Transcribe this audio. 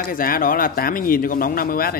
Cái giá đó là 80.000 cho con đóng 50W này.